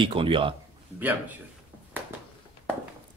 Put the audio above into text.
Conduira. Bien, monsieur.